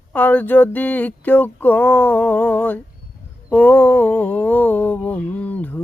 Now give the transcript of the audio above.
আর যদি কেউ কয় ও বন্ধু।